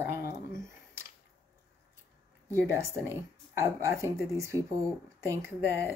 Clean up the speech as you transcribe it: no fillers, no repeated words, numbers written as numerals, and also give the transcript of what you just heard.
Your destiny. I think that these people think that